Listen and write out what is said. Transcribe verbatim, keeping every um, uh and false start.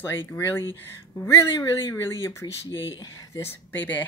Like, really, really, really, really appreciate this baby.